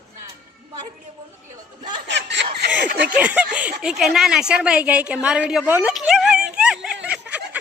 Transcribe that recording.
એ કે ના ના, શરમાઈ ગઈ કે મારો વિડીયો બહુ નથી લેવો ઈ કે.